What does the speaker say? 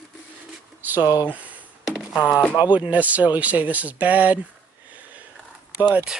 So I wouldn't necessarily say this is bad, but